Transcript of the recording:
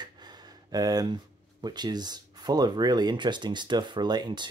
which is full of really interesting stuff relating to